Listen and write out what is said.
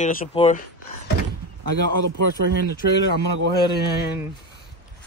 The support. I got all the parts right here in the trailer. I'm gonna go ahead and